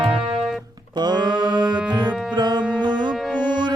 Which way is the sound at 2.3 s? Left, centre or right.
Right.